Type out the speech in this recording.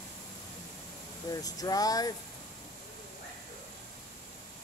There's drive.